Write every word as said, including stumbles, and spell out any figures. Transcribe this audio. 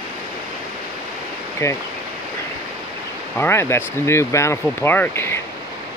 Okay. All right, that's the new Bountiful Park.